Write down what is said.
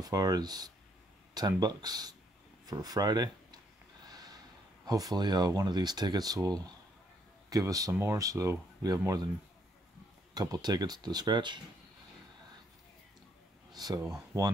Far is 10 bucks for Friday. Hopefully one of these tickets will give us some more so we have more than a couple tickets to scratch. So one.